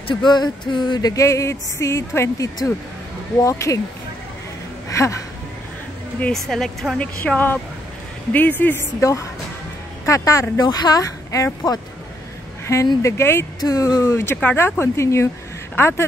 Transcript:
To go to the gate C22, walking. This electronic shop. This is Qatar Doha Airport, and the gate to Jakarta continue. After.